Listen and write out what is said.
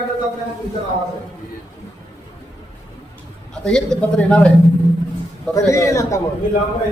जात नाही तुमच्या नावाचं. आता हे ते पत्र येणार आहे, पत्र येणार आहे. कधी येईल आता मग?